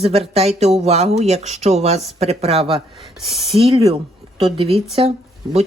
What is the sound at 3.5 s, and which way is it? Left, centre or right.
Speech, centre.